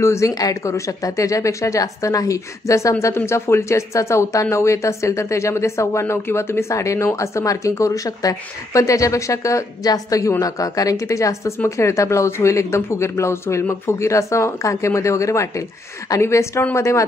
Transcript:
Losing add करू शकता, त्याच्यापेक्षा जास्त नाही. जर समजा तुमचा फुल चेस्टचा चौथा 9 येत असेल तर त्याच्यामध्ये 9.25 किंवा तुम्ही 9.5 असं मार्किंग करू शकताय, पण त्याच्यापेक्षा जास्त घेऊ नका, कारण की ते जास्तच मग खेळता ब्लाऊज होईल, एकदम फुगीर ब्लाऊज होईल, मग फुगीर असं कांकेमध्ये वगैरे वाटेल. आणि वेस्ट राऊंडमध्ये मात्र